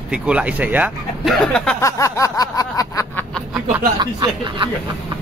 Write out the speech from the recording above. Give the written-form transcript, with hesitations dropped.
Dikulak isik ya. Dikolak dhisik. Iya.